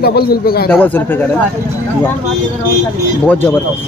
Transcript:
Double Zulfikar. Double Zulfikar है, वाह, बहुत ज़बरदस्त।